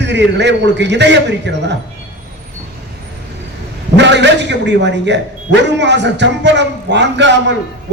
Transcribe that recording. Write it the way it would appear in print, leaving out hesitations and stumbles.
உங்களுக்கு இதயம் இருக்கிறதா? உங்களால் யோசிக்க முடியுமா? நீங்க ஒரு மாச சம்பளம் வாங்காமல்.